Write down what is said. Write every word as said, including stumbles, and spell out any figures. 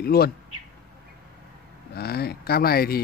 Luôn. Đấy, cáp này thì.